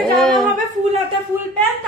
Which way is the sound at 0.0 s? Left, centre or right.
Centre.